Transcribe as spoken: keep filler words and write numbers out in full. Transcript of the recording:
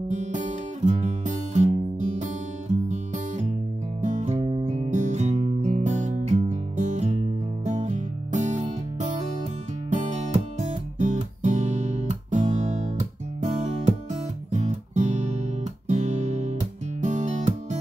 (no speech)